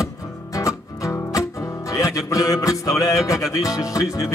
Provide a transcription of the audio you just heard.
Я терплю и представляю, как отыщешь в жизни ты.